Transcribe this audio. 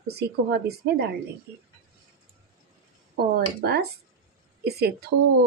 उसी को अब इसमें डाल देंगे और बस इसे थोड़ा।